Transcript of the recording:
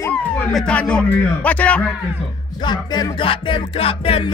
Better know. Watch it out. Got them, clap them.